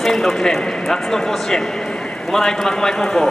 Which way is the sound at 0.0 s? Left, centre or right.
Centre.